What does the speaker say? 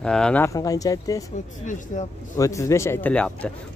Narxini qancha aytdingiz? 35 deyapmiz. 35 aytilyapti.